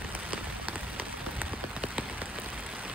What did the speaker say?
(no speech)